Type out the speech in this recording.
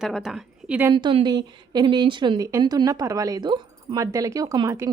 తర్వాత ఇది ఎంత ఉంది, 8 ఇంచులు ఉంది. ఎంత ఉన్నా పర్వాలేదు, మధ్యలోకి ఒక మార్కింగ్.